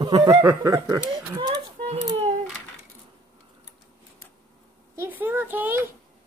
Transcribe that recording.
That's funny. Do you feel okay?